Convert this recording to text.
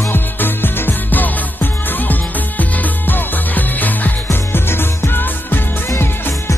(no speech)